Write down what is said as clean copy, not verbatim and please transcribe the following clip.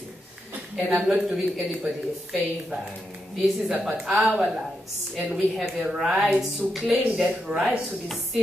And I'm not doing anybody a favor. This is about our lives, and we have a right to claim that right to be seen.